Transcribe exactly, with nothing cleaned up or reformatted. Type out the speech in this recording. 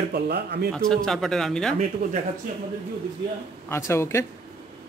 পাল্লা। আমি একটু আচ্ছা, চার পাটের আলমিরা। আমি একটু দেখাচ্ছি আপনাদের কি ওদিক দিয়ে। আচ্ছা, ওকে।